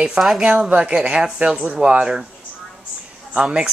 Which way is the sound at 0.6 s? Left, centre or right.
Right.